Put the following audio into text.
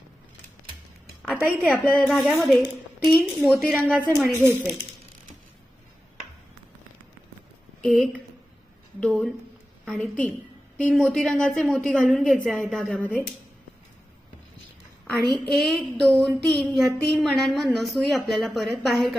आता इथे आपल्याला धाग्यामध्ये 3 मोती रंगाचे मणी घ्यायचे. 1, 2 आणि 3. 3 मोती रंगाचे मोती घालून घ्यायचे आहेत धाग्यामध्ये आणि 1, 2, 3 या 3 मण्यांमधनं सुई आपल्याला परत बाहेर.